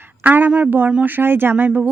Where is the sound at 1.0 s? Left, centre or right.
Right.